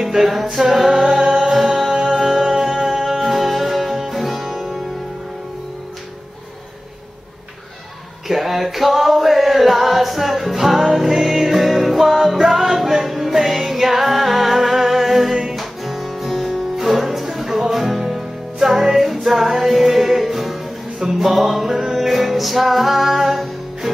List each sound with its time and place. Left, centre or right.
0.0 s a capella: centre
1.2 s music: centre
3.1 s music: centre
8.3 s male singing: centre
11.0 s music: centre
15.5 s guitar: centre
16.7 s music: centre